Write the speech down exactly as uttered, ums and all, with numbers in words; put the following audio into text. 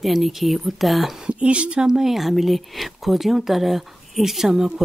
त्यहाँदेखि उता इस्टसम्मै हामीले खोज्यौँ, तर इस्टसम्म।